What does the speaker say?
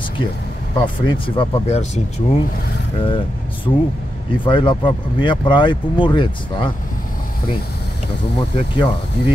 Esquerdo. Para frente você vai para BR-101, sul, e vai lá para meia praia e para o Morretes, tá? Frente. Nós vamos manter aqui, ó, à direita.